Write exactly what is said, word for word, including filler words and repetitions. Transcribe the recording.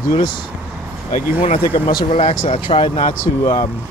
Do this. Like even when I take a muscle relaxer, I try not to um,